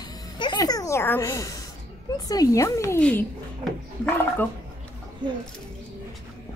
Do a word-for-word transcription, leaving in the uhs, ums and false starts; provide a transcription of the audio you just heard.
That's so yummy. It's so yummy. There you go.